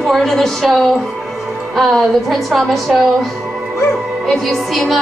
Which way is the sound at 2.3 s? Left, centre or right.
Centre.